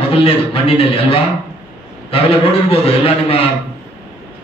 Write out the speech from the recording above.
ಮೊದಲನೇದು ಮಣ್ಣಿನಲ್ಲಿ ಅಲ್ವಾ? ತಾವೆಲ್ಲ ನೋಡಿರ್ಬೋದು ಎಲ್ಲ ನಿಮ್ಮ.